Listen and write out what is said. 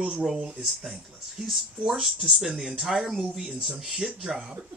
Role is thankless. He's forced to spend the entire movie in some shit job.